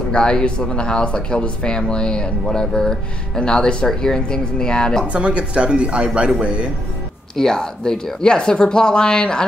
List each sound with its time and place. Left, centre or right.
0.1 s speech: centre
5.0 s speech: right
7.3 s speech: centre